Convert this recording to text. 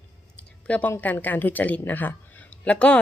เพื่อป้องกันการทุจริตนะคะ แล้วก็